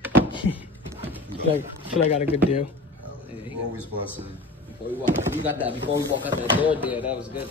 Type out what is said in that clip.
Feel like I got a good deal. Always blessing. Before we walk, you got that before we walk out that door there. That was good.